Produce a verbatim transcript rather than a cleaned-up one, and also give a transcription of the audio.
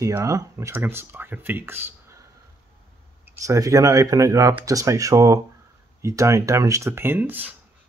Here, which I can I can fix. So if you're gonna open it up, just make sure you don't damage the pins.